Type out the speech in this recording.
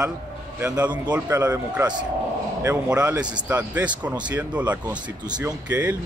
Le han dado un golpe a la democracia. Evo Morales está desconociendo la Constitución que él